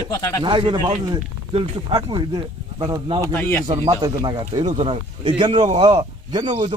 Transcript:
নাই গেলে ভালো একটু ফাঁক মুহি দে বেটা নাও গেলে মাথায় তো না গাতে এরও তো না এই জ্ঞানের জ্ঞান।